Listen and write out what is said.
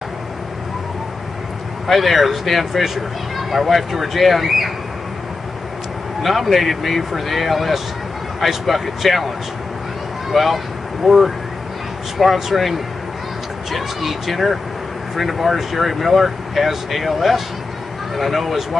Hi there, this is Dan Fisher. My wife Georgianne nominated me for the ALS Ice Bucket Challenge. Well, we're sponsoring Jet Ski Tinner. A friend of ours, Jerry Miller, has ALS, and I know his wife.